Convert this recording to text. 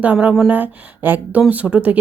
আমরা মনে হয় একদম ছোটো থেকে।